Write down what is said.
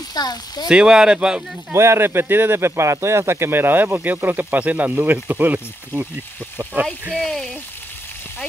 Sí, voy a repetir desde preparatoria hasta que me gradué, porque yo creo que pasé en las nubes todo el estudio. Hay que.